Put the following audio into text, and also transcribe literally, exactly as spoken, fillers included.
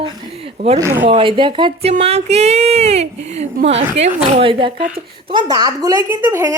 আবার ভয় দেখাচ্ছে মাকে, মাকে ভয় দেখাচ্ছে। তোমার দাঁতগুলোই কিন্তু ভেঙে।